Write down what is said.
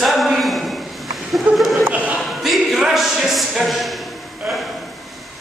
Самий. Ти краще скажи.